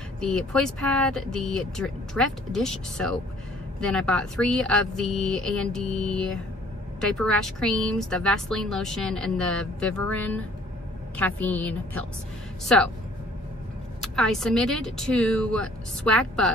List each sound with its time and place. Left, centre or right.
0.2 s speech: centre
14.0 s speech: centre